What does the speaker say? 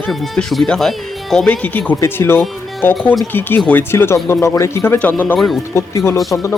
বুঝতে সুবিধা হয় কবে কি কি ঘটেছিল, কখন কি কি হয়েছিল চন্দননগরে, কিভাবে চন্দননগরের উৎপত্তি হলো, চন্দননগর।